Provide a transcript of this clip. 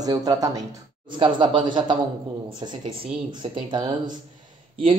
O tratamento. Os caras da banda já estavam com 65, 70 anos, e